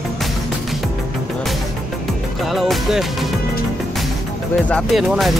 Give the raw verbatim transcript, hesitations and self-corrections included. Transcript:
Đấy, khá là ok. Về giá tiền con này thì